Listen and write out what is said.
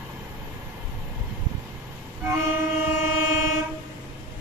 (no speech)